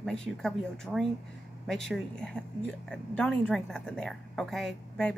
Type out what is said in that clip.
Make sure you cover your drink. Make sure you don't even drink nothing there, okay, baby?